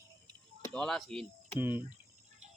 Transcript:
দল আসিন। হুম।